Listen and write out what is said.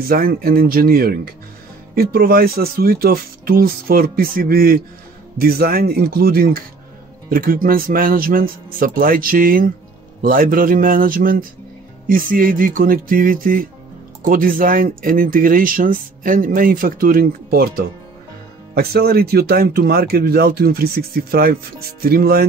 Design and engineering. It provides a suite of tools for PCB design, including requirements management, supply chain, library management, ECAD connectivity, co-design and integrations, and manufacturing portal. Accelerate your time to market with Altium 365 Streamline.